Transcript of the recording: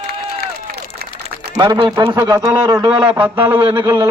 మరి మీకు తెలుసు, గతంలో 2014 ఎన్నికలు.